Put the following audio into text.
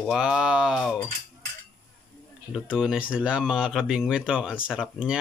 Wow! Luto na sila mga kabingwit. Oh. Ang sarap niya.